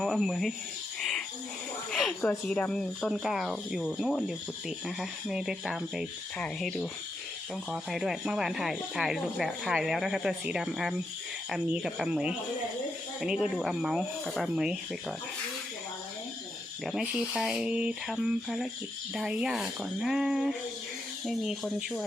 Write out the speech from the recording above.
อาเหมย ตัวสีดำต้นก้าวอยู่นู่นอยู่กุฏินะคะ ไม่ได้ตามไปถ่ายให้ดู ต้องขออภัยด้วย เมื่อวานถ่ายรูปแล้วถ่ายแล้วนะคะ ตัวสีดำอามีกับอาเหมย วันนี้ก็ดูอาเมากับอาเหมยไปก่อน เดี๋ยวแม่ชีไปทำภารกิจไดย่าก่อนนะ ไม่มีคนช่วย